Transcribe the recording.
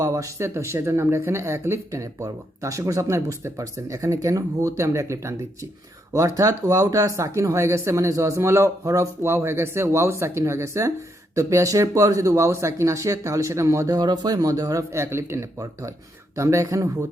Wow আসছে, তো সেজন্য আমরা এখানে এক লিফ টেনে পড়বো। তো আশা করছি আপনারা বুঝতে পারছেন এখানে কেন হুতে আমরা এক লিফ টান দিচ্ছি। অর্থাৎ ওয়াওটা সাকিন হয়ে গেছে, মানে জজমলা হরফ ওয়াও হয়ে গেছে, ওয়াও সাকিন হয়ে গেছে। তো পেশের পর যদি ওয়াও সাকিন আসে তাহলে সেটা মধ্যে হরফ হয়, মধ্যে হরফ এক লিফ টেনে পড়তে হয়। তো আমরা এখানে হু।